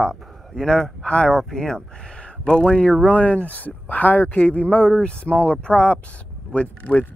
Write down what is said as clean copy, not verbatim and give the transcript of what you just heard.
You know, high RPM. But when you're running higher kV motors, smaller props with